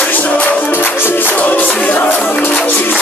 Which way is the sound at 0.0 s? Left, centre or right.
Left.